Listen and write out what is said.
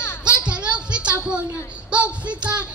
Kodwa lokufica khona bokufica.